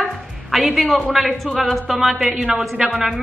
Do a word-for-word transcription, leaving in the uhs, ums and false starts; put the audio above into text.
Allí tengo una lechuga, dos tomates y una bolsita con almendras.